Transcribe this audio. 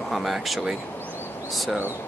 Yokohama actually. So.